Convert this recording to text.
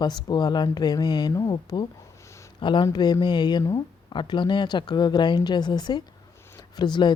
పసుపు అలాంటివి ఏమీ వేయను, ఉప్పు అలాంటివి ఏమీ వేయను. అట్లనే చక్కగా గ్రైండ్ చేసేసి ఫ్రిడ్జ్లో.